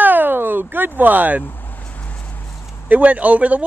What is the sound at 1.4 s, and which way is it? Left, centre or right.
Vehicle, left.